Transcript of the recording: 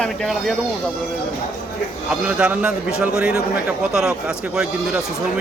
আমি টাকাটা দিয়ে দেবো, তারপরে। আপনারা জানেন না যে বিশালগড়ে এরকম একটা প্রতারক আজকে কয়েকদিন ধরে সোশ্যাল।